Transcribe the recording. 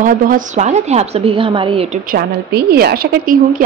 बहुत बहुत स्वागत है आप सभी का हमारे YouTube channel पे। ये आशा करती हूँ कि